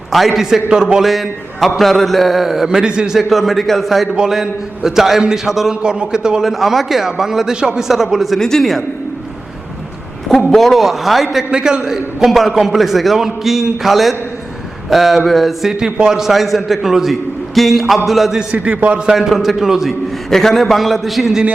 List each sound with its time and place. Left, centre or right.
0.1 s a man's voice: centre
2.6 s a man's voice: centre
3.2 s a man's voice: centre
5.8 s a man's voice: centre
8.4 s a man's voice: centre
10.3 s a man's voice: centre
11.5 s a man's voice: centre
15.8 s a man's voice: centre
18.5 s a man's voice: right
19.1 s a man's voice: centre
20.3 s a man's voice: centre